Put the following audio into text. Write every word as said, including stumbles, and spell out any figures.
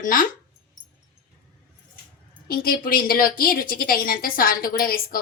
ఇంకా ఇప్పుడు ఇందులోకి రుచికి తగినంత సాల్ట్ కూడా వేసుకోవాలి.